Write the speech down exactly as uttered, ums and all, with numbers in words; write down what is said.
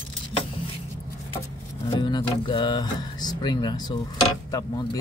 Abi na kog uh, spring ra, so top mount.